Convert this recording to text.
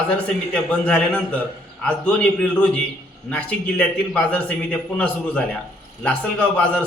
बाजार समित्या बंद झाल्यानंतर आज 2 एप्रिल रोजी नाशिक जिल्ह्यातील बाजार समित्या पुन्हा सुरू झाल्या. लासलगाव बाजार.